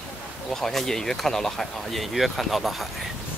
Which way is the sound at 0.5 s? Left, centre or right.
Centre.